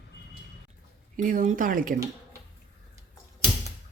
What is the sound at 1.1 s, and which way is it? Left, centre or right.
Speech, right.